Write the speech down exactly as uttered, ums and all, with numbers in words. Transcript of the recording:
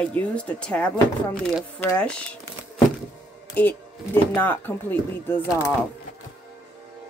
I used the tablet from the Affresh, it did not completely dissolve.